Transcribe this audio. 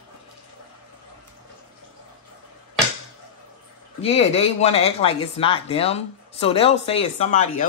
Yeah, they want to act like it's not them. So they'll say it's somebody else.